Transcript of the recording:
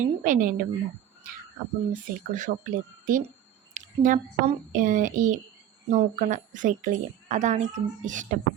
പിന്നെ എന്റെ ഉമ്മ. അപ്പം സൈക്കിൾ ഷോപ്പിലെത്തി. ഞാൻ അപ്പം ഈ നോക്കണ സൈക്കിൾ അതാണ് എനിക്ക് ഇഷ്ടപ്പെട്ടത്.